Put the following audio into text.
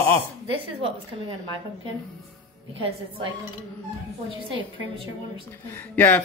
This is what was coming out of my pumpkin, because it's like, what'd you say, a premature one or something? Yeah,